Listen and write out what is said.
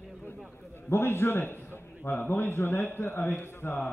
Maurice Jeannette. Voilà, Maurice Jeannette avec sa